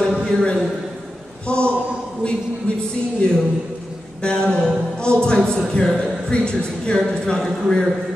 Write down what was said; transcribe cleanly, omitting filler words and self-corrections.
Up here, and Paul, we've seen you battle all types of creatures and characters throughout your career.